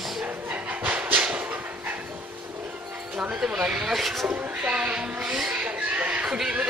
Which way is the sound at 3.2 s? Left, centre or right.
Right.